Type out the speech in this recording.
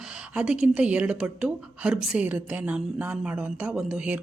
ಅದಕ್ಕಿಂತ 2 ಪಟ್ಟು ಹರ್ಬ್ಸೇ ಇರುತ್ತೆ ನಾನು ಮಾಡುವಂಥ ಒಂದು ಹೇರ್.